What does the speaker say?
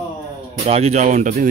రాగి జావ ఉంటుంది.